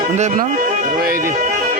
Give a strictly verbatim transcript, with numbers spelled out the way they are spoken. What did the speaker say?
ఎంత చెప్పినా? ఇరవై ఐదు.